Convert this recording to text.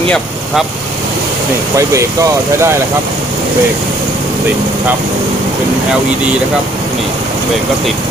เงียบครับ นี่ไฟเบรกก็ใช้ได้แหละครับ เบรก ติดครับ เป็น LED นะครับ นี่เบรกก็ติด